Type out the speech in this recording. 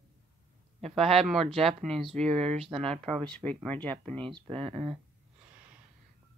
If I had more Japanese viewers, then I'd probably speak more Japanese, but.